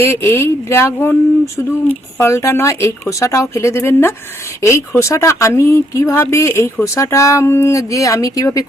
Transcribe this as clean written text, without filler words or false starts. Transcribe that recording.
এই ড্রাগন শুধু ফলটা নয়, এই খোসাটাও ফেলে দেবেন না। এই খোসাটা আমি কিভাবে, এই খোসাটা যে আমি কিভাবে